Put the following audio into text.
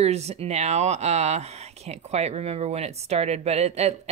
Now. I can't quite remember when it started, but